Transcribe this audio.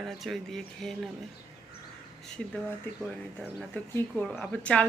আছে, ওই দিয়ে খেয়ে নেবে, সিদ্ধ ভাতই করে নিতে হবে না তো কী করবো। আবার চাল।